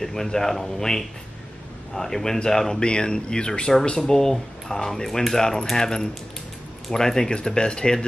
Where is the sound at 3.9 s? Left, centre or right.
Centre.